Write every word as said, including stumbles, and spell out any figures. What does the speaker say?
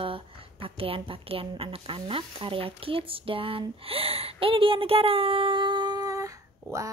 Pakaian-pakaian anak-anak, area kids, dan ini dia negara. Wow.